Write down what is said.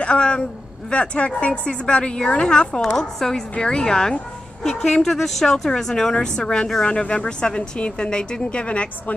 Vet tech thinks he's about a year and a half old, so he's very young. He came to the shelter as an owner surrender on November 17th, and they didn't give an explanation.